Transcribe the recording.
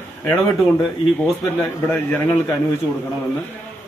ഇടപെട്ടുകൊണ്ട് ഈ ഹോസ്പിറ്റൽ ഇവിടെ ജനങ്ങൾക്ക് അനുവദിച്ചു കൊടുക്കണമെന്ന്.